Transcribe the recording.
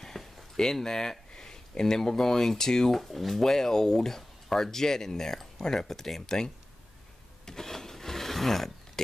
In that, and then we're going to weld our jet in there. Where did I put the damn thing? God.